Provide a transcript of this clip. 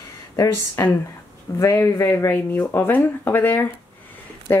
There's a very, very, very new oven over there.